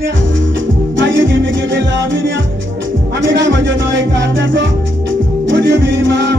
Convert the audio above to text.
Are you give me love in ya? Amina majono ikateso. Would you be my